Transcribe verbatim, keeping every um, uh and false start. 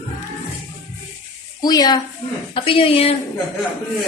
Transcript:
Kuya, Happy New Year.